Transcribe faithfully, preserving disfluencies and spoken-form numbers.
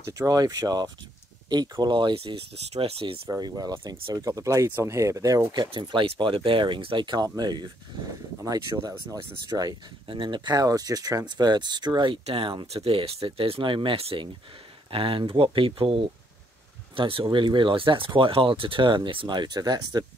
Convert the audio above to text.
The drive shaft equalizes the stresses very well, I think. So we've got the blades on here, but they're all kept in place by the bearings. They can't move. I made sure that was nice and straight. And then the power's just transferred straight down to this, that there's no messing. And what people don't sort of really realise, that's quite hard to turn, this motor. That's the